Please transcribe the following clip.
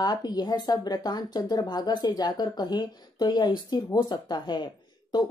आप यह सब वृतांत चंद्रभागा से जाकर कहें तो यह स्थिर हो सकता है। तो।